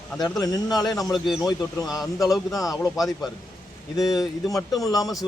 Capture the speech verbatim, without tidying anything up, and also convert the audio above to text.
அந்த இடத்துல நின்னாலே நம்மளுக்கு நோய் தொற்று, அந்த அளவுக்கு தான் அவ்வளோ பாதிப்பாக இருக்குது. இது இது மட்டும் இல்லாமல்.